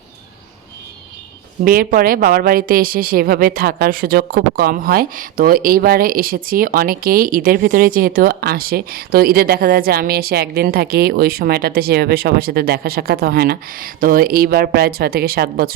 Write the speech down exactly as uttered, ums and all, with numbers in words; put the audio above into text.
বিয়ের পরে বাবার বাড়িতে এসে সেভাবে থাকার সুযোগ খুব কম হয়। তো এইবারে এসেছি, অনেকেই ঈদের ভেতরে যেহেতু আসে, তো ঈদে দেখা যায় যে আমি এসে একদিন থাকি, ওই সময়টাতে সেভাবে সবার সাথে দেখা সাক্ষাৎ হয় না। তো এইবার প্রায় ছয় থেকে সাত বছর।